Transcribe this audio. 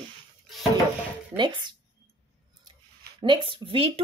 Clear. Next V2.